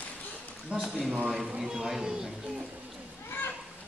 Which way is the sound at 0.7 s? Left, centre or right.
Right.